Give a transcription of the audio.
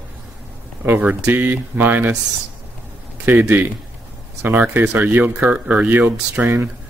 over D minus KD. So in our case, our yield curve or yield strain